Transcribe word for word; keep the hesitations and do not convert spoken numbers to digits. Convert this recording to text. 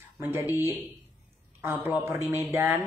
Menjadi uh, pelopor di Medan.